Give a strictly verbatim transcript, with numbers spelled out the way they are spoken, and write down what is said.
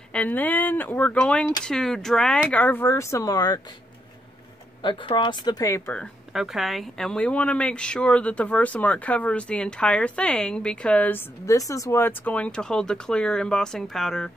And then we're going to drag our Versamark across the paper, okay? And we want to make sure that the Versamark covers the entire thing because this is what's going to hold the clear embossing powder.